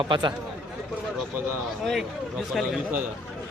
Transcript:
रोपाचा? रोपाचा 20,000.